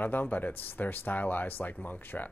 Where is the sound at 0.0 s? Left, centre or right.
Left.